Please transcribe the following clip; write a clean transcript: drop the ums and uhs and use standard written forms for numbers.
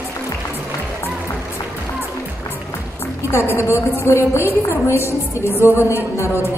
Итак, это была категория Baby Formation, стилизованный народный.